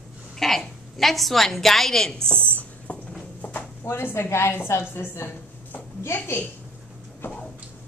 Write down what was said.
Okay, next one, guidance. What is the guidance subsystem? Gifty.